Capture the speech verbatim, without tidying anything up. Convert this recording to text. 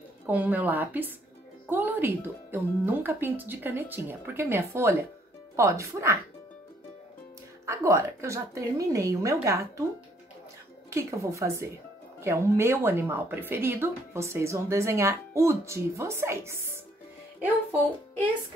Com o meu lápis colorido. Eu nunca pinto de canetinha, porque minha folha pode furar. Agora que eu já terminei o meu gato, o que que eu vou fazer? Que é o meu animal preferido, vocês vão desenhar o de vocês. Eu vou escrever.